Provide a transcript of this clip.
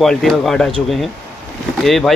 Quality में card आ चुके हैं। ये भाई।